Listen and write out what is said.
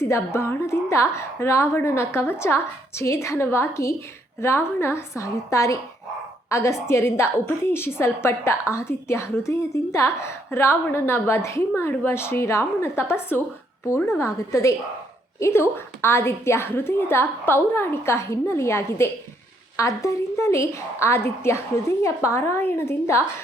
ಬಾಣದಿಂದ ರಾವಣನ ಕವಚ ಛೇದನವಾಗಿ ರಾವಣ ಸಾಯುತ್ತಾನೆ. ಅಗಸ್ತ್ಯರಿಂದ ಉಪದೇಶಿಸಲ್ಪಟ್ಟ ಆದಿತ್ಯ ಹೃದಯದಿಂದ ರಾವಣನ ವಧೆ ಮಾಡುವ ಶ್ರೀರಾಮನ ತಪಸ್ಸು ಪೂರ್ಣವಾಗುತ್ತದೆ. ಇದು ಆದಿತ್ಯ ಹೃದಯದ ಪೌರಾಣಿಕ ಹಿನ್ನೆಲೆಯಾಗಿದೆ. ಆದ್ದರಿಂದಲೇ ಆದಿತ್ಯ ಹೃದಯ ಪಾರಾಯಣದಿಂದ.